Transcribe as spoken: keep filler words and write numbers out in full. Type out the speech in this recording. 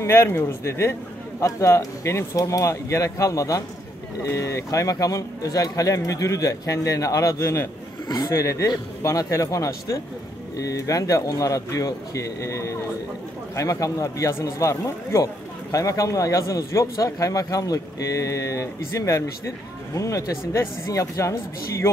Vermiyoruz dedi. Hatta benim sormama gerek kalmadan e, kaymakamın özel kalem müdürü de kendilerini aradığını söyledi. Bana telefon açtı. E, ben de onlara diyor ki e, kaymakamlığa bir yazınız var mı? Yok. Kaymakamlığa yazınız yoksa kaymakamlık e, izin vermiştir. Bunun ötesinde sizin yapacağınız bir şey yok.